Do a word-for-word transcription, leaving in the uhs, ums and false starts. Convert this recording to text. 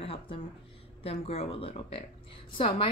Help them, them grow a little bit. So my